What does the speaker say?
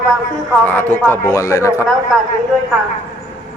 ช้าทุกขบวนเลยนะครับ โอกาสนี้ด้วยค่ะ